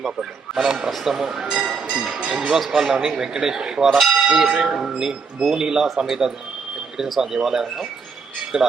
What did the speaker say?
మనం ప్రస్తుతము ఎన్జిఓస్ కాలనీలోని వెంకటేశ్వర శ్రీ భూనీల సమేత వెంకటేశ్వర స్వామి దేవాలయంలో ఇక్కడ.